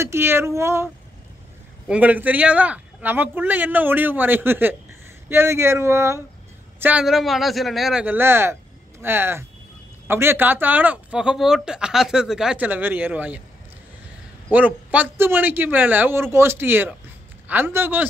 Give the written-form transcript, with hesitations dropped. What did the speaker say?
எதுக்கு ஏறுவோம்? உங்களுக்கு தெரியாதா? நமக்குள்ளே என்ன ஒளிவு மறைவு? எதுக்கு ஏறுவோம்? சாயந்தரம் ஆனால் சில நேரங்களில் அப்படியே காத்தாட புகை போட்டு ஆத்துறதுக்காக சில பேர் ஏறுவாங்க. ஒரு 10 மணிக்கு மேலே ஒரு கோஷ்டி ஏறும். அந்த கோஷ்டி.